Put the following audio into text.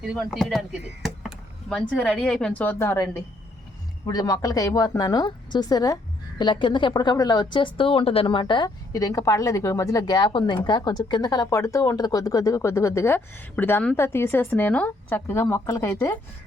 ఇదిగోండి తీయడానికి ఇది మంచిగా రెడీ అయిపోయింది. చూద్దాం రండి. ఇప్పుడు ఇది మొక్కలకి అయిపోతున్నాను. చూసారా, ఇలా కిందకి ఎప్పటికప్పుడు ఇలా వచ్చేస్తూ ఉంటుంది అనమాట. ఇది ఇంకా పడలేదు, ఇక్కడ మధ్యలో గ్యాప్ ఉంది, ఇంకా కొంచెం కిందకి అలా పడుతూ ఉంటుంది కొద్ది కొద్దిగా కొద్ది కొద్దిగా. ఇప్పుడు ఇదంతా తీసేసి నేను చక్కగా మొక్కలకైతే.